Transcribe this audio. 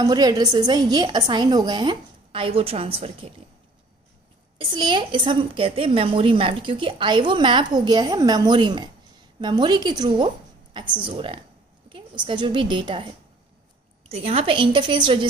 Memory addresses हैं ये assigned हो गए हैं आईओ ट्रांसफ़र के लिए, इसलिए इसे हम कहते हैं मेमोरी मैप्ड, क्योंकि आईओ मैप हो गया है मेमोरी में, मेमोरी के थ्रू वो एक्सेस हो रहा है। ओके, उसका जो भी डेटा है। तो यहाँ पे इंटरफेस।